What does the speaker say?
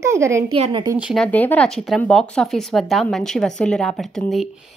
Tiger NTR నటించిన దేవరా చిత్రం box office వద్ద మంచి వసూళ్లు రాబడుతుంది.